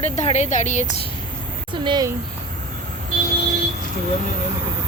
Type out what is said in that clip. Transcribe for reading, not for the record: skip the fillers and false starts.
ধারে দাঁড়িয়েছি, কিছু নেই।